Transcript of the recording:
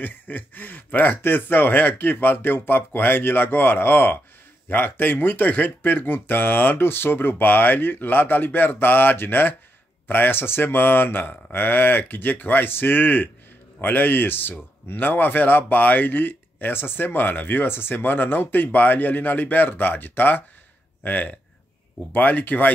Presta atenção, vem aqui para ter um papo com o Reinildo agora, ó. Já tem muita gente perguntando sobre o baile lá da Liberdade, né? Para essa semana. É, que dia que vai ser? Olha isso. Não haverá baile essa semana, viu? Essa semana não tem baile ali na Liberdade, tá? É. O baile que vai